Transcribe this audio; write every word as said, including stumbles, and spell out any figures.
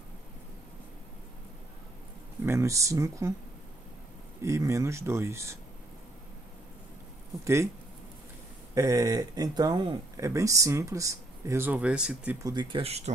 Menos cinco e menos dois. Ok? É, então, é bem simples resolver esse tipo de questão.